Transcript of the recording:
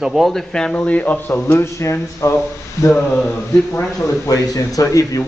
Of all the family of solutions of the differential equation. So if you